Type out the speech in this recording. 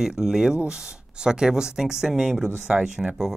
lê-los. Só que aí você tem que ser membro do site, né?